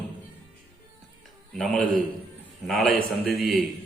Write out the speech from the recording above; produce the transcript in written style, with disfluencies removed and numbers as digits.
நமது நாளைய சந்ததியை.